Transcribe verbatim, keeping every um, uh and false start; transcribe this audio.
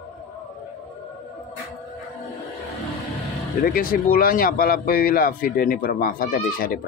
Jadi kesimpulannya, apabila video ini bermanfaat ya bisa di